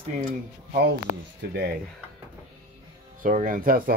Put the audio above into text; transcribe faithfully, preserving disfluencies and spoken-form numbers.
Testing hoses today. So we're gonna test the